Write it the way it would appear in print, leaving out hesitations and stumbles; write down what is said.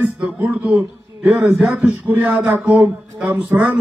د ګردو ډېره زیاته شکریه ادا کوم. دا مشرانو.